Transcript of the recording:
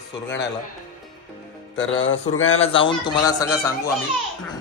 सुरगाण्याला. तर सुरगाण्याला जाऊन तुम्हाला सगळं सांगू आम्ही.